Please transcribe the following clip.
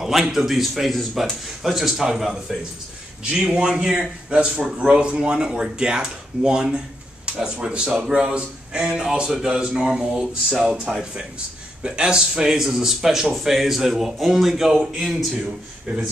Length of these phases, but let's just talk about the phases. G1 here, that's for growth 1 or gap 1. That's where the cell grows and also does normal cell type things. The S phase is a special phase that it will only go into if it's